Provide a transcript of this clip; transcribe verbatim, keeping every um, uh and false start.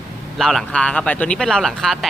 ราวหลังคาเข้าไปตัวนี้เป็นราวหลังคาแตะ